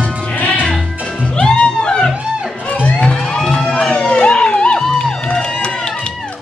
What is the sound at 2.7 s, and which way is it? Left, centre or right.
Music, left.